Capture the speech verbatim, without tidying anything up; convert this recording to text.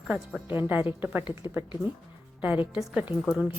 काचपट्टी आणि डायरेक्ट पाटीतली पट्टी मी डायरेक्टच कटिंग करून घे.